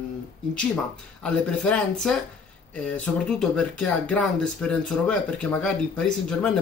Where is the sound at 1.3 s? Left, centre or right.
Centre.